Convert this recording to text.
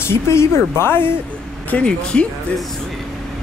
Keep it? You better buy it. Can you keep this? Sweet.